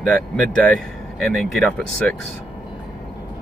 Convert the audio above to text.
Midday, and then get up at 6.